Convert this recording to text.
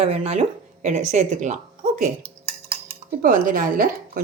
வேணாலும் சேர்த்துக்கலாம். ஓகே, இப்போ வந்து நான் இதில்.